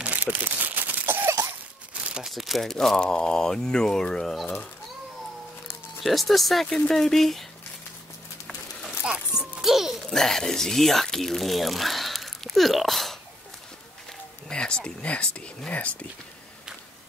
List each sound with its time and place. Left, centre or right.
0.0 s crumpling: right
2.1 s speech: centre
6.0 s speech: centre
9.4 s speech: centre
14.5 s speech: centre